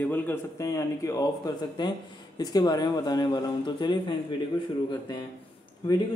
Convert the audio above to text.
Disable कर सकते हैं, यानी कि ऑफ कर सकते हैं, इसके बारे में बताने वाला हूं। तो चलिए फ्रेंड्स, वीडियो को शुरू करते हैं। वीडियो को।